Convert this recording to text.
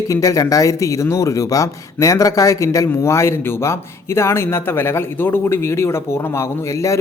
കിൻഡൽ 2200 രൂപ, നേന്ത്രക്കായ കിൻഡൽ 3000 രൂപ. ഇതാണ് ഇന്നത്തെ വിലകൾ. ഇതോടുകൂടി വീഡിയോ ഇവിടെ പൂർണ്ണമാകുന്നു. എല്ലാവരും.